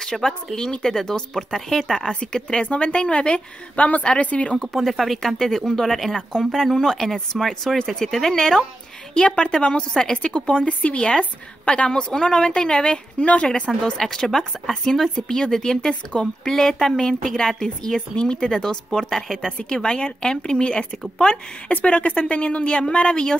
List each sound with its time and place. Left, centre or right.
0.0 s a woman's voice: left
2.6 s a woman's voice: left
3.7 s a woman's voice: left
4.6 s a woman's voice: centre; by 10.7 s left
10.7 s a woman's voice: left
11.1 s a woman's voice: left
11.9 s speech: left
13.2 s a woman's voice: left
13.9 s a woman's voice: centre
18.1 s speech: left
21.6 s a woman's voice: left